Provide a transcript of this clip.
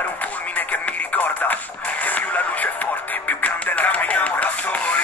Un fulmine che mi ricorda che più la luce è forte, più grande la tua ombra. Da soli.